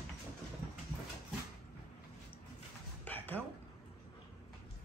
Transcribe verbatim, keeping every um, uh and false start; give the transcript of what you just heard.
Pack out.